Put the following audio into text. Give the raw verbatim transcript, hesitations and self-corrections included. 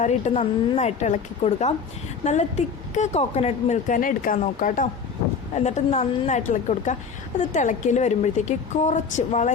ഇട്ട് നന്നായിട്ട് ഇളക്കി കൊടുക്കാം. നല്ല തിക്ക് കോക്കനട്ട് മിൽക്ക് തന്നെ എടുക്കാൻ നോക്കാം കേട്ടോ. എന്നിട്ട് നന്നായിട്ട് ഇളക്കി കൊടുക്കുക. അത് തിളക്കിൽ വരുമ്പോഴത്തേക്ക് കുറച്ച് വളരെ.